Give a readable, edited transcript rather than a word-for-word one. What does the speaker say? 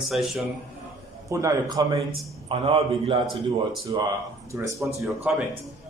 Section. Put down your comment and I'll be glad to do what to respond to your comment.